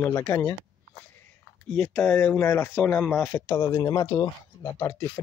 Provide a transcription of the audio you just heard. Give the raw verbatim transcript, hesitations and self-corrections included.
En la caña. Y esta es una de las zonas más afectadas de nemátodos, la parte